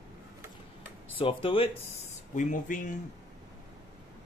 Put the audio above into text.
So afterwards, we moving.